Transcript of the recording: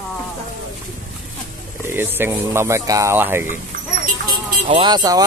Iki sing nome kalah iki. Awas, awas.